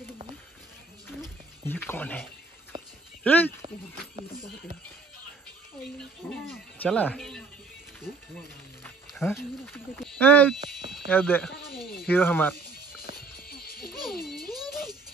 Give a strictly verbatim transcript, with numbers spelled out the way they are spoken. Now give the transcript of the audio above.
ये कौन है? ए! चला हाँ ए, दे हीरो हमार।